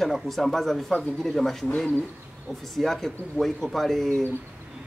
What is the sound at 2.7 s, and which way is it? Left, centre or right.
Speech, centre.